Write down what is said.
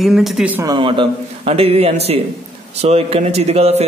దీని నుంచి తీసుకున్నాను అనమాట. అంటే ఇది ఎన్సి. సో ఇక్కడ నుంచి ఇది కదా.